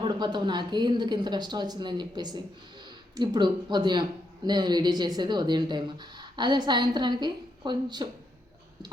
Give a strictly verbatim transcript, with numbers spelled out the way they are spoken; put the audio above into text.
పడిపోతావు, నాకే ఎందుకు ఇంత కష్టం వచ్చిందని చెప్పేసి. ఇప్పుడు ఉదయం నేను వీడియో చేసేది ఉదయం టైం, అదే సాయంత్రానికి కొంచెం.